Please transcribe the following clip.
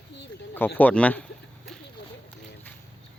ข้าวโพดมา